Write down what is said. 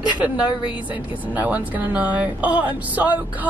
For no reason, because no one's gonna know. Oh, I'm so cold.